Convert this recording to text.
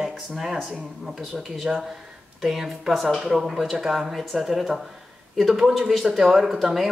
Né? Assim, uma pessoa que já tenha passado por algum panchakarma, etc. E tal. E do ponto de vista teórico também,